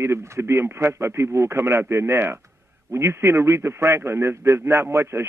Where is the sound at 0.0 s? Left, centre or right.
Right.